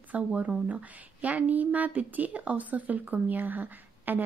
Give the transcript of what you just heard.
تتصورونه، يعني ما بدي أوصف لكم إياها. أنا.